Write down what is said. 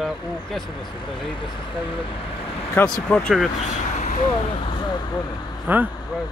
У кеса да се вреже и да се стави вътре. Kad si počeo jutros? To je 20 godina. A?